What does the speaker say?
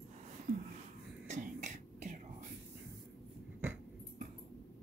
Tank. Get it off.